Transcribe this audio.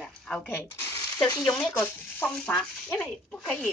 OK，就是用呢個方法，因為不可以。